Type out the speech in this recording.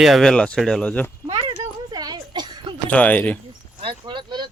વેલા ચડેલો જો. મારે તો શું છે? જો આઈ રહ્યું.